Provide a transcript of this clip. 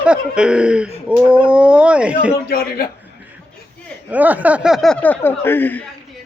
โอ้ย ลงโจทย์อีกแล้ว